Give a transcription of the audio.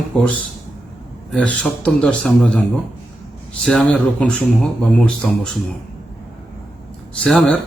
Course এর সপ্তম দর্শে আমরা জানব সিয়ামের রুকনসমূহ বা মূল স্তম্ভসমূহ। সিয়ামের